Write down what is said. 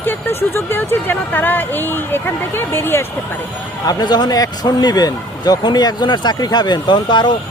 একটা সুযোগ দেওয়া উচিত যেন তারা এখান থেকে বেরিয়ে আসতে পারে। আপনি যখন অ্যাকশন নেবেন, যখনই একজনের চাকরি খাবেন, তখন তো আরও।